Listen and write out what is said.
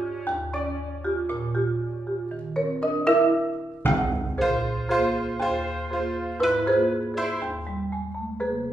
(no speech)